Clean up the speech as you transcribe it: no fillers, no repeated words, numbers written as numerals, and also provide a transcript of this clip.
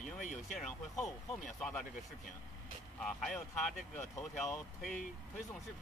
因为有些人会后面刷到这个视频，啊，还有他这个头条推送视频。